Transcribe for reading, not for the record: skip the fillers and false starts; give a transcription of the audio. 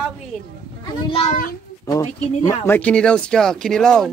Kinilawin. Oh. May kinilaw. May kinilaw siya, kinilaw.